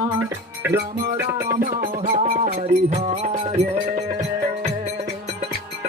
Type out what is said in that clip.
Rama Rama, Hare Hare.